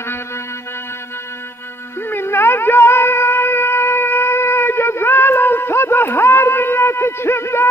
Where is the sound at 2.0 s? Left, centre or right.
Left.